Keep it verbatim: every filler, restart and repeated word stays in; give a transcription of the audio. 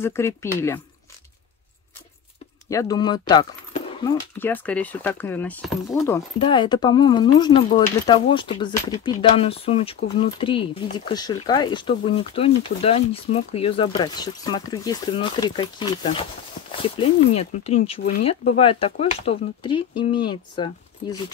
Закрепили. Я думаю, так. Ну, я, скорее всего, так ее носить не буду. Да, это, по-моему, нужно было для того, чтобы закрепить данную сумочку внутри в виде кошелька, и чтобы никто никуда не смог ее забрать. Сейчас посмотрю, есть ли внутри какие-то крепления. Нет, внутри ничего нет. Бывает такое, что внутри имеется язычок.